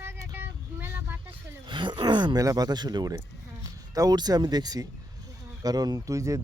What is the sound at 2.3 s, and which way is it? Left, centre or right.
Speech, right.